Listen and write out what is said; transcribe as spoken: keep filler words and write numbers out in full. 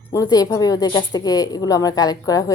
মূলত এভাবে ওদের কাছ থেকে এগুলো আমরা কালেক্ট করা হয়ে।